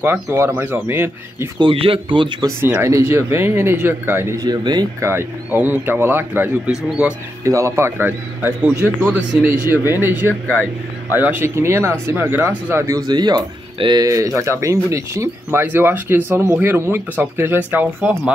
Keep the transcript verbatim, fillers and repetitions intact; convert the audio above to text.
quatro horas mais ou menos, e ficou o dia todo, tipo assim, a energia vem, a energia cai, a energia vem e cai. Ó, um tava lá atrás, eu por isso que eu não gosto de ir lá pra trás. Aí ficou o dia todo assim, energia vem, energia cai. Aí eu achei que nem ia nascer, mas graças a Deus aí, ó, é, já tá bem bonitinho. Mas eu acho que eles só não morreram muito, pessoal, porque eles já estavam formados.